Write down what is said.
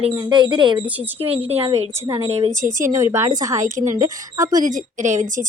പറയുന്നുണ്ട്, ഇത് രേവതി ചേച്ചിക്ക് വേണ്ടിയിട്ട് ഞാൻ മേടിച്ചതാണ്, രേവതി ചേച്ചി എന്നെ ഒരുപാട് സഹായിക്കുന്നുണ്ട്, അപ്പോൾ ഇത് രേവതി ചേച്ചി.